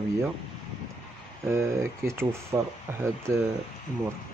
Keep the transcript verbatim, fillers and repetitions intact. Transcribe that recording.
آه، كيتوفر هاد المركب.